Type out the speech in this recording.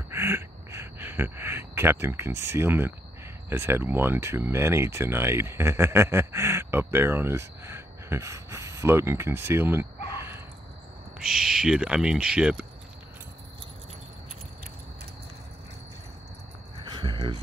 Captain Concealment has had one too many tonight. Up there on his floating concealment ship. There's